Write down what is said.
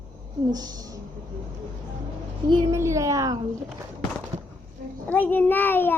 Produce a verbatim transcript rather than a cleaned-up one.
Miş. yirmi liraya aldık. Hadi.